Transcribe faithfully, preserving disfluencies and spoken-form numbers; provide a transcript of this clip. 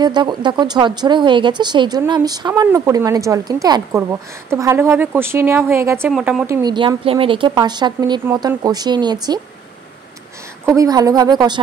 দেখো দেখো ঝরঝরে হয়ে গেছে, সেই জন্য আমি সামান্য পরিমাণে জল কিন্তু অ্যাড করব। তো ভালোভাবে কষিয়ে নেওয়া হয়ে গেছে, মোটামুটি মিডিয়াম ফ্লেমে রেখে পাঁচ সাত মিনিট মতন কষিয়ে নিয়েছি। খুবই ভালোভাবে কষা।